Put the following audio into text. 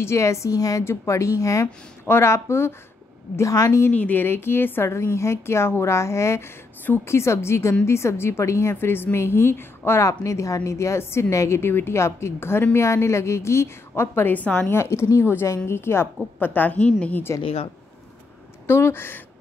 चीज़ें ऐसी हैं जो पड़ी हैं और आप ध्यान ही नहीं दे रहे कि ये सड़ रही हैं, क्या हो रहा है। सूखी सब्जी, गंदी सब्जी पड़ी है फ्रिज में ही और आपने ध्यान नहीं दिया। इससे नेगेटिविटी आपके घर में आने लगेगी और परेशानियां इतनी हो जाएंगी कि आपको पता ही नहीं चलेगा। तो।